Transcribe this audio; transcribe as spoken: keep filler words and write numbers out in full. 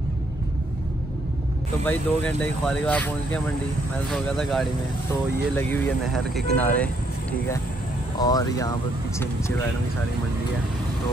तो भाई दो घंटे की ख्वारी के बाद पहुँच गया मंडी। मैं तो सो गया था गाड़ी में। तो ये लगी हुई है नहर के किनारे, ठीक है, और यहाँ पर पीछे नीचे बैठों की सारी मंडी है। तो।